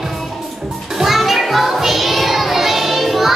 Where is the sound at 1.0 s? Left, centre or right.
Centre.